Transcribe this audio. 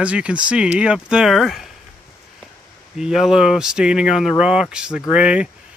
As you can see up there, the yellow staining on the rocks, the gray.